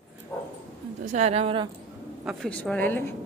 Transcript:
ତ ସାର୍ ଆମର ଅଫିସ୍ ପଳେଇଲେ।